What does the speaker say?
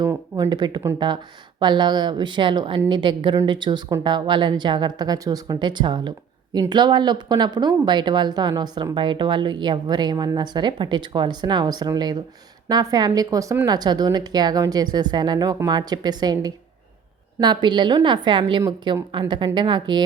వండి పెట్టుకుంటా, వాళ్ళ విషయాలు అన్నీ దగ్గరుండి చూసుకుంటా, వాళ్ళని జాగ్రత్తగా చూసుకుంటే చాలు. ఇంట్లో వాళ్ళు ఒప్పుకున్నప్పుడు బయట వాళ్ళతో అనవసరం. బయట వాళ్ళు ఎవరేమన్నా సరే పట్టించుకోవాల్సిన అవసరం లేదు. నా ఫ్యామిలీ కోసం నా చదువుని త్యాగం చేసేసానని ఒక మాట చెప్పేసేయండి. నా పిల్లలు, నా ఫ్యామిలీ ముఖ్యం, అంతకంటే నాకు.